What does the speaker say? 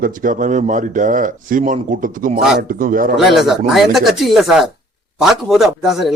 கட்சிக்காரனாவே மாறிட்ட. சீமான் கூட்டத்துக்கும் மாநாட்டுக்கும் வேற இல்ல சார், நான் எந்த கட்சி இல்ல சார். பார்க்கும்போது அப்படிதான் சார்.